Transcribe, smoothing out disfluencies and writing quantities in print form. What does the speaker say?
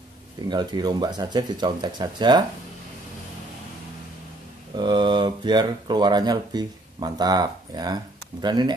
Tinggal dirombak saja, dicontek saja, biar keluarannya lebih mantap ya. Kemudian ini